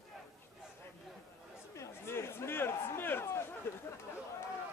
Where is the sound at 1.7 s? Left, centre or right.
Left.